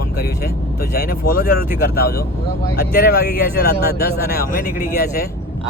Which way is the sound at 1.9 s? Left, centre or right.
Left.